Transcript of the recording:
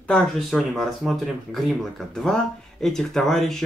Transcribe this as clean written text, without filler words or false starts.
Также сегодня мы рассмотрим Гримлока 2. Этих товарищей.